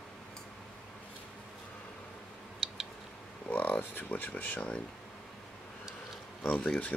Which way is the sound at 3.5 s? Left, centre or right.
Left.